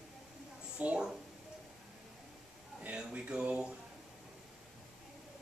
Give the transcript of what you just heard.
4, and we go.